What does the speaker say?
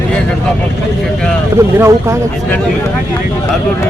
भारतीय जनता पक्षाच्या अबे मेरा वो कहाँ गया? नेत्यांनी आदरणीय.